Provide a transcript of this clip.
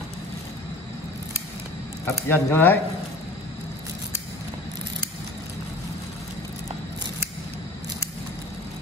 Hấp dẫn rồi đấy.